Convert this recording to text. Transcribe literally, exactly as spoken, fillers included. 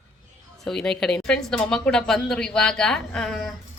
So Vinay ಕಡೆ. Friends, ನಮ್ಮಮ್ಮ ಕೂಡ ಬಂದರು ಇವಾಗ. ಆ,